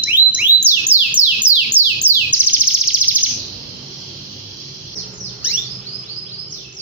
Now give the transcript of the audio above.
(no speech)